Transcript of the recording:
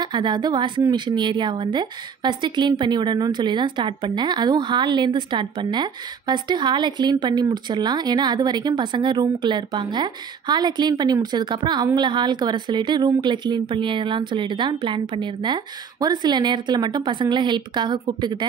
அதாவது washing machine ஏரியாவை வந்து ஃபஸ்ட்டு க்ளீன் பண்ணி விடணும்னு சொல்லி தான் ஸ்டார்ட் பண்ணேன். அதுவும் ஹால்லேருந்து ஸ்டார்ட் பண்ணேன். ஃபஸ்ட்டு ஹாலை க்ளீன் பண்ணி முடிச்சிடலாம், ஏன்னா அது வரைக்கும் பசங்க ரூம்குள்ளே இருப்பாங்க. ஹாலை க்ளீன் பண்ணி முடிச்சதுக்கப்புறம் அவங்கள ஹாலுக்கு வர சொல்லிவிட்டு ரூம்குள்ளே க்ளீன் பண்ணிடலாம்னு சொல்லிட்டு தான் பிளான் பண்ணியிருந்தேன். ஒரு சில நேரத்தில் மட்டும் பசங்களை ஹெல்ப்புக்காக கூப்பிட்டுக்கிட்டேன்.